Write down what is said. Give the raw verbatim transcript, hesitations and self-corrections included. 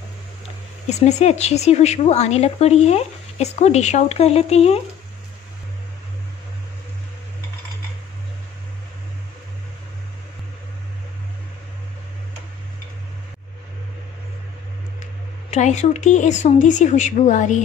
इसमें से अच्छी सी खुशबू आने लग पड़ी है। इसको डिश आउट कर लेते हैं। ड्राई फ्रूट की एक सौंधी सी खुशबू आ रही है।